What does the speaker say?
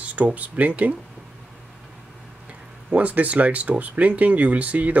Stops blinking. Once this light stops blinking, you will see the